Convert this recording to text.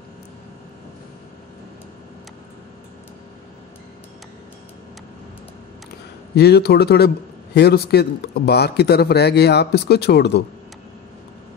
ये जो थोड़े थोड़े हेयर उसके बाहर की तरफ रह गए, आप इसको छोड़ दो।